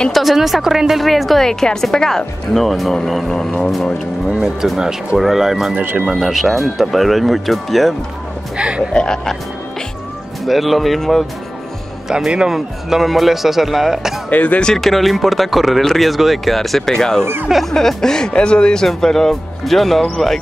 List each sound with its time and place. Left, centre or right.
0.1 s a woman's voice: centre
4.3 s speech: centre
5.8 s speech: right
6.0 s a woman's voice: centre
8.5 s speech: right
8.9 s speech: centre
10.4 s a woman's voice: centre
12.4 s a woman's voice: centre
14.3 s speech: left
14.8 s a woman's voice: centre
17.5 s a woman's voice: centre
17.7 s a woman's voice: centre